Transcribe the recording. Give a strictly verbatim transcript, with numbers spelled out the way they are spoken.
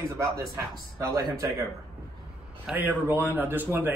About this house. I'll let him take over. Hey everyone, I just wanted to